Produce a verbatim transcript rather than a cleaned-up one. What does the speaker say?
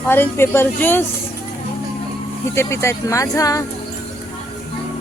Orange paper juice. इथे पितायत माझा.